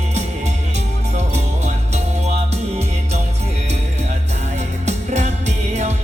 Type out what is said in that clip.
ส่วนตัวพี่จงเชื่อใจ รักเดียว